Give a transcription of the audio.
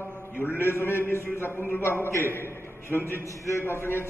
14점의 미술 작품들과 함께 현지 취재 과정에.